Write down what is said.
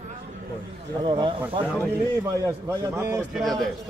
Allora, parti di lì, vai a destra.